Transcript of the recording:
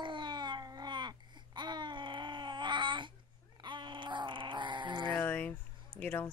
Really? You don't